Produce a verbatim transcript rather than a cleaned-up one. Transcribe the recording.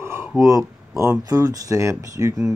Well, on food stamps, you can.